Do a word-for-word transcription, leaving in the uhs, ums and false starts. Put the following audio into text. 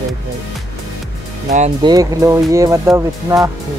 Right right man, देख लो ये मतलब इतना।